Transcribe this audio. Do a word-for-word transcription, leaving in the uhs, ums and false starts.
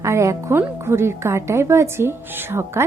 আর এখন ঘড়ির কাঁটায় বাজে সকাল।